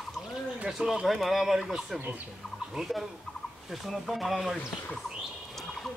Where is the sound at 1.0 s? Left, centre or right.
Centre.